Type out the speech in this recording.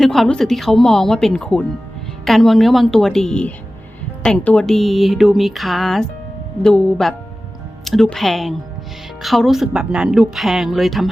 คือความรู้สึกที่เขามองว่าเป็นคุณ การวางเนื้อวางตัวดี แต่งตัวดี ดูมีคลาส ดูแบบ ดูแพง เขารู้สึกแบบนั้นดูแพงเลยทำ